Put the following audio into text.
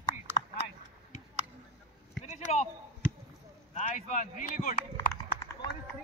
Nice. Finish it off. Nice one. Really good.